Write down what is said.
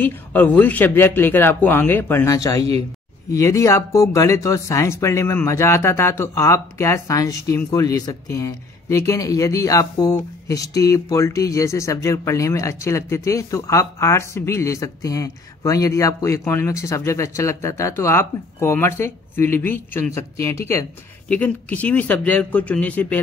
और वही सब्जेक्ट लेकर आपको आगे पढ़ना चाहिए। यदि आपको गणित और साइंस पढ़ने में मज़ा आता था तो आप क्या साइंस स्ट्रीम को ले सकते हैं, लेकिन यदि आपको हिस्ट्री, पॉलिटी जैसे सब्जेक्ट पढ़ने में अच्छे लगते थे तो आप आर्ट्स भी ले सकते हैं। वहीं यदि आपको इकोनॉमिक्स सब्जेक्ट अच्छा लगता था तो आप कॉमर्स फील्ड भी चुन सकते हैं, ठीक है। लेकिन किसी भी सब्जेक्ट को चुनने से पहले।